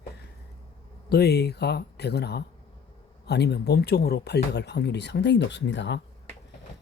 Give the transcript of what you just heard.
노예가 되거나 아니면 몸종으로 팔려갈 확률이 상당히 높습니다.